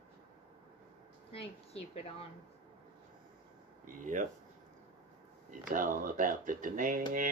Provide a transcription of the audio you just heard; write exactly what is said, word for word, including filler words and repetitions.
I keep it on. Yep. It's all about the